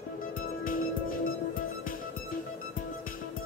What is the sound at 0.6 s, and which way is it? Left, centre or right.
Music, left.